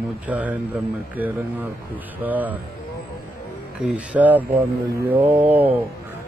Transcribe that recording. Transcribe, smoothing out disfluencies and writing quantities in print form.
Mucha gente me quieren acusar. Quizá cuando yo